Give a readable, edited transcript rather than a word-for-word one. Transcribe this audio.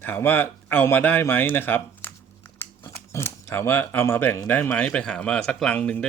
ถามว่าเอามาได้ไหมนะครับ ถามว่าเอามาแบ่งได้ไหมไปหามาสักลังหนึ่งได้